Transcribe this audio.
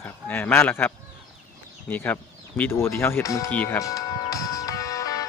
ครับมาแล้วครับ นี่ครับวิดีโอที่เราเฮ็ดเมื่อกี้ครับ